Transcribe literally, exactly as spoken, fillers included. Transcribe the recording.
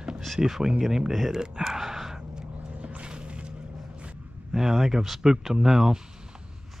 See if we can get him to hit it. Yeah, I think I've spooked him now.